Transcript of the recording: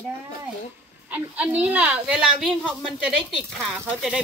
ได้ อันนี้ล่ะ เวลาวิ่งเขามันจะได้ติดขาเขาจะได้